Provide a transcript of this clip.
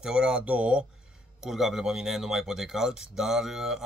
Este ora 2, curg apele pe mine, nu mai pot de cald, dar